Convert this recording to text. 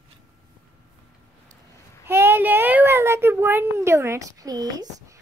Hello, I'd like one donut, please.